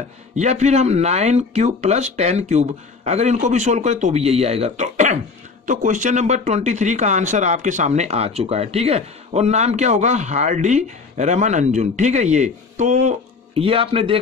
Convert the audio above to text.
या फिर हम 9 cube plus 10 cube, अगर इनको भी सोल्व करें तो भी यही आएगा। तो क्वेश्चन नंबर 23 का आंसर आपके सामने आ चुका है, ठीक है। और नाम क्या होगा, हार्डी रमन अंजुन, ठीक है। ये तो ये आपने देख।